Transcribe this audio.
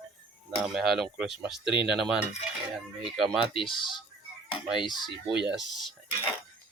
Na may halong Christmas tree na naman. Ayan, may kamatis, may sibuyas. Ayan.